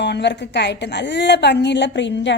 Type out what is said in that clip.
വർക്കൊക്കെ ആയിട്ട് നല്ല ഭംഗിയുള്ള പ്രിന്റാണ്.